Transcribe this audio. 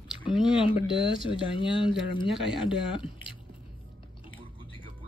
Ini yang pedas, udahnya dalamnya kayak ada.